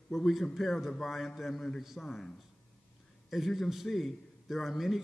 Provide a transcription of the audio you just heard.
where we compare the Vi and Thamudic signs. As you can see, there are many